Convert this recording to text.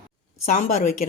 சாம்பார் வைக்கிற.